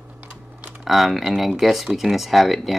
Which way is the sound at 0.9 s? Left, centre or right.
Centre.